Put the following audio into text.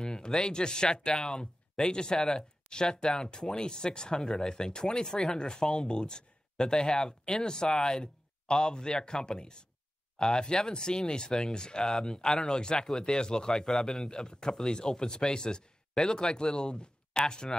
They just shut down. They just had to shut down 2,600, I think, 2,300 phone booths that they have inside of their companies. If you haven't seen these things, I don't know exactly what theirs look like, but I've been in a couple of these open spaces. They look like little astronaut.